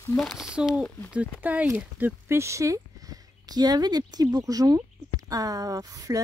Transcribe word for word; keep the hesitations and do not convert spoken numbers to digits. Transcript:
Morceau de taille de pêcher qui avait des petits bourgeons à fleurs.